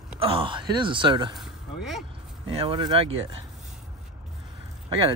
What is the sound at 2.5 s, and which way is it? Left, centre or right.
Speech, centre.